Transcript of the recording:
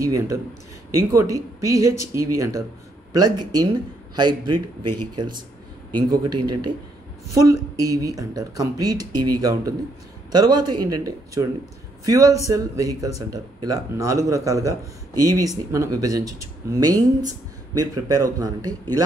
EV అంటారు. ఇంకోటి PHEV అంటారు, plug in hybrid vehicles. ఇంకొకటి ఏంటంటే ఫుల్ ఈవీ అంటారు, కంప్లీట్ ఈవీగా ఉంటుంది. తర్వాత ఏంటంటే చూడండి, fuel cell vehicles అంటారు. ఇలా నాలుగు రకాలుగా ఈవీస్ని మనం విభజించవచ్చు. మెయిన్స్ మీరు ప్రిపేర్ అవుతున్నారంటే ఇలా.